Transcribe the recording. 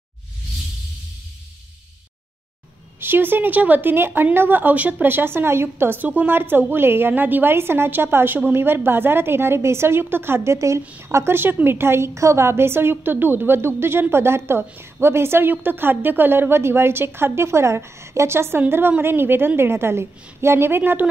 शिवसेनेच्या वतीने अन्न व औषध प्रशासन आयुक्त सुकुमार चौगुले यांना दिवाळी सणाच्या पार्श्वभूमीवर बाजारात येणारे भेसळयुक्त खाद्यतेल, आकर्षक मिठाई, खवा, भेसळयुक्त दूध व दुग्धजन्य पदार्थ व भेसळयुक्त खाद्य कलर व दिवाळीचे खाद्य फराळ याच्या संदर्भामध्ये निवेदन देण्यात आले. या निवेदनातून.